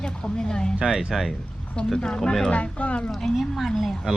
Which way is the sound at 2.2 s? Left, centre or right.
Centre.